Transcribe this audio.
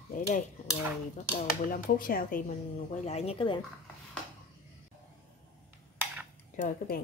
Để đây, rồi bắt đầu 15 phút sau thì mình quay lại nha các bạn. Rồi các bạn.